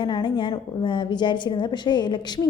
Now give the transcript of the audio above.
ഞാൻ വിചാരിച്ചിരുന്നത്. പക്ഷേ ലക്ഷ്മി.